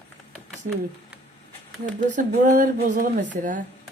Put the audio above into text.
Şimdi ya buraları bozalım mesela.